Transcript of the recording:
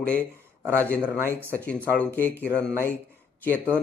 Rajendra Naik, Sachin Salunke, Kiran Naik, Chetan.